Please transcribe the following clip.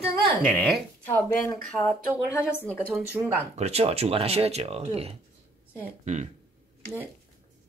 1등은 네네. 자, 맨 가쪽을 하셨으니까 전 중간. 그렇죠. 중간 하셔야죠. 둘, 예. 셋, 넷.